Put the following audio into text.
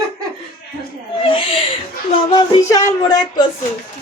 বাবা বিশাল বড় এক কচু।